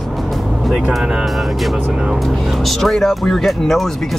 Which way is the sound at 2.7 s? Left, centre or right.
Centre.